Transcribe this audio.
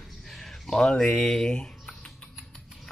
Molly.